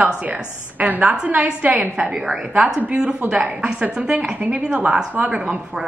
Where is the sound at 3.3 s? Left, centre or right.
Right.